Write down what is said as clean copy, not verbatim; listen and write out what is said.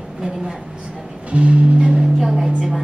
練りましたけど、多分今日が一番。